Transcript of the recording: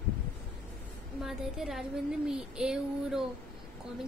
మాదైతే రాజమండ్రి. మీ ఏ ఊరో కామెంట్.